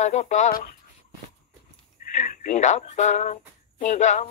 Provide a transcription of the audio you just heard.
Gapa, gapa.